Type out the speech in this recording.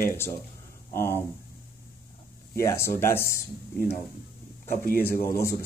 So, yeah, so that's, you know, a couple years ago, those were the